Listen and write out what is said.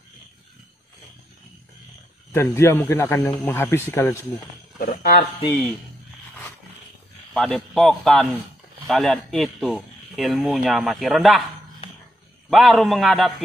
Dan dia mungkin akan menghabisi kalian semua. Berarti padepokan kalian itu ilmunya masih rendah. Baru menghadapi.